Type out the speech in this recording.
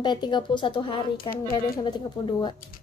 Sampai 31 hari kan, gak ada sampai 32.